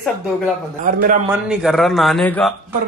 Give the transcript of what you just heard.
सब दोगलापन है। यार मेरा मन नहीं कर रहा नहाने का, पर।